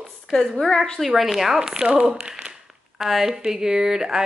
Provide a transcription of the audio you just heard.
Because we're actually running out, so I figured I